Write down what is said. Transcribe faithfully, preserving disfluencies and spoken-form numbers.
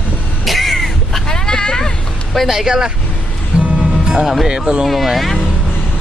ไปแล้วนะ ไปไหนกันล่ะ เอาถามพี่เอ๋ตกลงลงไหน